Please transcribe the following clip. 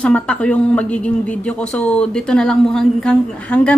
Sa mata ko yung magiging video ko. So, dito na lang mo hanggang